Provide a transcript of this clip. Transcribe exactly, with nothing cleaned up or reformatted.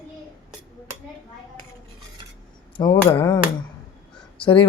ಹೌದಾ, ಸರಿ.